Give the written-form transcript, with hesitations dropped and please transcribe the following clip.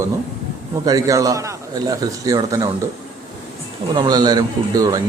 വന്നു. നമുക്ക് കഴിക്കാനുള്ള എല്ലാ ഫെസിലിറ്റിയും അവിടെ തന്നെ ഉണ്ട്. അപ്പോൾ നമ്മളെല്ലാവരും ഫുഡ് തുടങ്ങി.